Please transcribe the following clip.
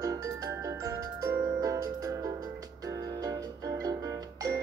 (no speech)